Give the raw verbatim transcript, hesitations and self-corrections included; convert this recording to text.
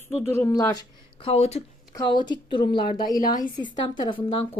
Durumlar, kaotik, kaotik durumlarda ilahi sistem tarafından.